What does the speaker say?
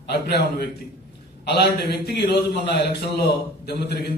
అభిప్రాయం ఉన్న వ్యక్తి. అలాంటి వ్యక్తికి ఈ రోజు మొన్న ఎలక్షన్లో దెమ్మ తిరిగింది.